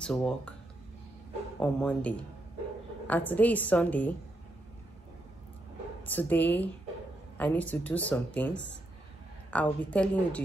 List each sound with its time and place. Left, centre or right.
0.0 s a woman's voice: centre
1.6 s a woman's voice: centre
6.0 s a woman's voice: centre